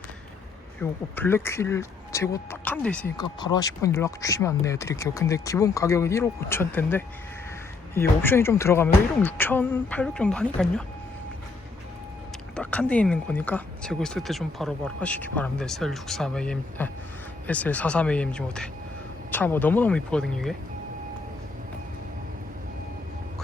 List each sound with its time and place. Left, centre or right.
0.8 s speech: centre
12.5 s speech: centre